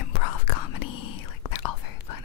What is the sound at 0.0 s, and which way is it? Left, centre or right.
Whispering, left.